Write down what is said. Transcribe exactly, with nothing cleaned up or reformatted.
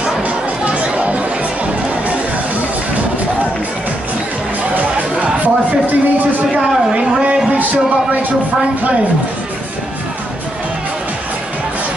Five fifty metres to go. In red, we've still got Rachel Franklin.